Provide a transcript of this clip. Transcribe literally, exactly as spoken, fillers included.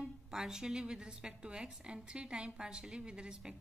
Partially with respect to x and three time partially with respect.